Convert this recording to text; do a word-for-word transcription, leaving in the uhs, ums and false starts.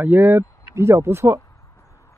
也比较不错。